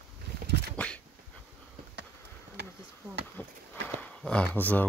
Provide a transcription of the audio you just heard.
Ой. А, за.